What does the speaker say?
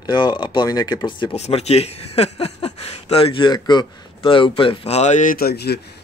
Jo, a Plamínek je prostě po smrti. Takže jako to je úplně v háji, takže.